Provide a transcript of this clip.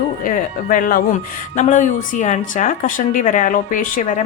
വെള്ളവും നമ്മൾ യൂസ് ചെയ്യുകയാണെന്ന് വെച്ചാൽ കഷണ്ടി വരെ, അലോപേഷ്യ വരെ.